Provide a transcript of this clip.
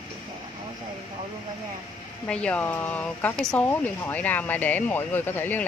Dạ, không có xài điện thoại luôn cả nhà. Bây giờ có cái số điện thoại nào mà để mọi người có thể liên lạc?